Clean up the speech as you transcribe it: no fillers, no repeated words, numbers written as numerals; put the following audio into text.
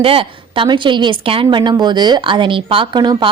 இந்த தமிழ்ச்செல்வியை ஸ்கேன் பண்ணும்போது அதை நீ பார்க்கணும்.